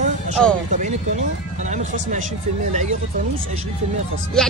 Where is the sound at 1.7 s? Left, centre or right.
Right.